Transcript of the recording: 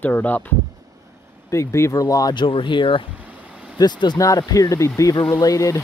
Stirred up. Big beaver lodge over here. This does not appear to be beaver related.